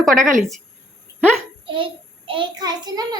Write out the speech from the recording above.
কটা খালিস? হ্যাঁ। এই খাইছিলাম।